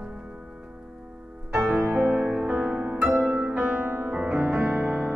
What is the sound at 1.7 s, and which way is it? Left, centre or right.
Music, right.